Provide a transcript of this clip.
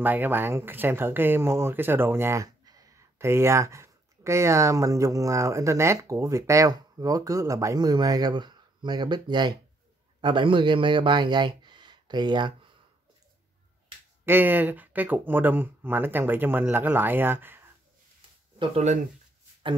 Bày các bạn xem thử cái sơ đồ nhà. Thì mình dùng internet của Viettel, gói cước là 70 megabit giây, 70 megabyte giây. Thì cái cục modem mà nó trang bị cho mình là cái loại Totolink.